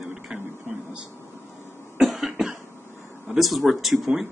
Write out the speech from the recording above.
That would kind of be pointless. This was worth 2 points.